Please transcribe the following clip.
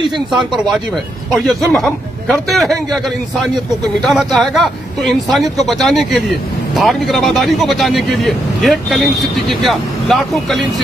इंसान पर वाजिब है। और ये जुल्म हम करते रहेंगे। अगर इंसानियत को कोई मिटाना चाहेगा तो इंसानियत को बचाने के लिए, धार्मिक रवादारी को बचाने के लिए एक कलीम सिद्दीकी क्या, लाखों कलीम।